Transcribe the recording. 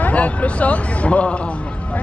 Croissants. Wow.